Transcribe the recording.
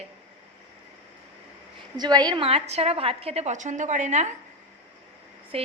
জুবাইর মাছ ছাড়া ভাত খেতে পছন্দ করে না, সেই।